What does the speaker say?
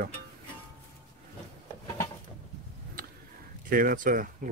Okay, that's a little